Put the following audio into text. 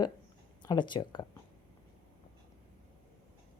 അടച്ചു വെക്കാം.